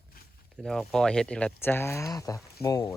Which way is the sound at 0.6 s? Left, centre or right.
Centre.